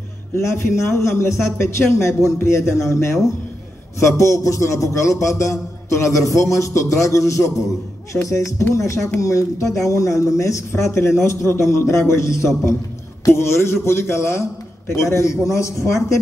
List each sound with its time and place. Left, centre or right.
0.4 s a man's voice: left